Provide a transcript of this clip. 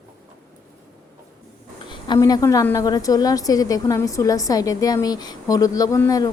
আমি এখন রান্নাঘরে চলে আসছি। যে দেখুন, আমি চুলার সাইডে দিয়ে আমি হলুদ লবণের।